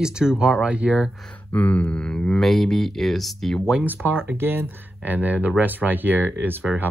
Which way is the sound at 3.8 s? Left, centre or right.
Right.